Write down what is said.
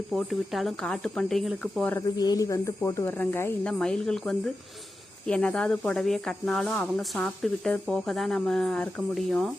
போட்டு விட்டாலும் காட்டு பன்றிங்களுக்கு போடுறது வேலி வந்து போட்டு வர்றேங்க. இந்த மயில்களுக்கு வந்து என்னதாவது புடவையை கட்டினாலும் அவங்க சாப்பிட்டு விட்டது போக தான் நம்ம அறுக்க முடியும்.